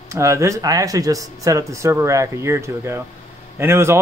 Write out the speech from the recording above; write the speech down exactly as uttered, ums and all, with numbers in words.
Uh, this I actually just set up the server rack a year or two ago, and it was all.